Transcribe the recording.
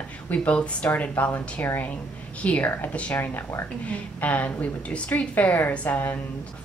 We both started volunteering here at the Sharing Network, and we would do street fairs and